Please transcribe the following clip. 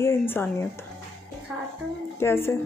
है इंसानियत? दिखाता हूँ। कैसे?